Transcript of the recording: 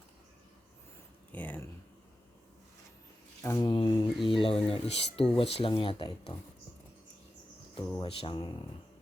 Yan. Ang ilaw niya is 2 watts lang yata ito. 2 watts ang.